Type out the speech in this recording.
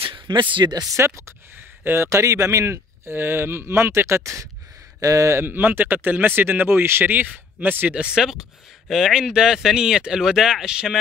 مسجد السبق قريبة من منطقة المسجد النبوي الشريف، مسجد السبق، عند ثنية الوداع الشمالية.